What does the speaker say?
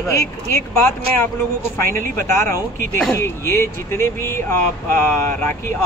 एक बात मैं आप लोगों को फाइनली बता रहा हूँ कि देखिए ये जितने भी राखी।